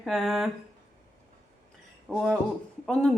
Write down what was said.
ഒന്നും.